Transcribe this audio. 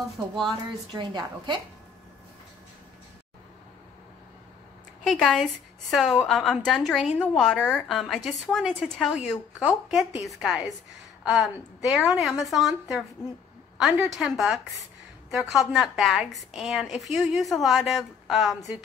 The water is drained out, okay? Hey guys, so I'm done draining the water. I just wanted to tell you, go get these guys. They're on Amazon. They're under 10 bucks. They're called nut bags. And if you use a lot of zucchini,